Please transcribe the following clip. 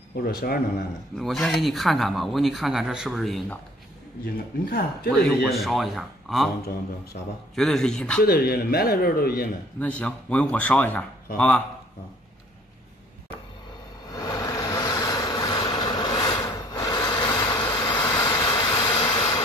我说小孩弄来的。我先给你看看吧，我给你看看这是不是银的。银的，你看，绝对是银的。我用火烧一下啊！装，烧吧。绝对是银的。绝对是银的，买的时候都是银的。那行，我用火烧一下，好吧？好。